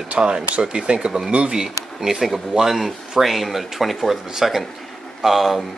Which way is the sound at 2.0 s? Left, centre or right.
Centre.